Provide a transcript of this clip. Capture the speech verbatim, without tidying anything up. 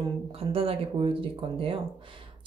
간단하게 보여드릴 건데요.